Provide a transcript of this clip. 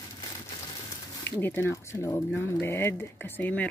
Dito na ako sa loob ng bed kasi meron.